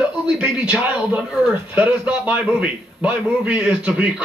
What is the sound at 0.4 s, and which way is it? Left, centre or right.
A man's voice, centre.